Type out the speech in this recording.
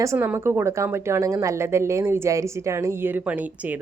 നമുക്ക് കൊടുക്കാൻ പറ്റുവാണെങ്കിൽ നല്ലതല്ലേ എന്ന് വിചാരിച്ചിട്ടാണ് ഈ ഒരു പണി ചെയ്തത്.